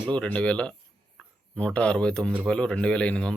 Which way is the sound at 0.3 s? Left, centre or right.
Left.